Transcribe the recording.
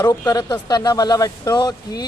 आरोप करत असताना मला वाटतं की